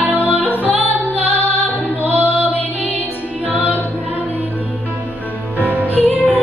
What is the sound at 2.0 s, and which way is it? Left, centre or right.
Music, right.